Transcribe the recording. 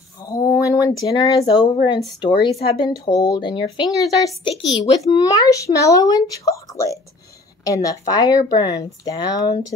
Oh, and when dinner is over and stories have been told and your fingers are sticky with marshmallow and chocolate and the fire burns down to